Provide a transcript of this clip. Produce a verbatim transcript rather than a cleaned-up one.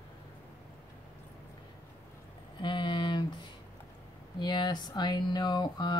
And yes, I know.